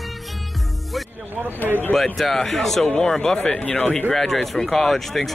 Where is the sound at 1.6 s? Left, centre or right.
Left.